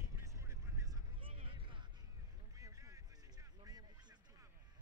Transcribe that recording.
Происходит в борьбе за бронзовую награду. Появляется сейчас преимущество.